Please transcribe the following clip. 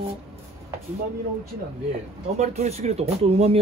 うまみのうちなんで、あんまり取りすぎると本当うまみ。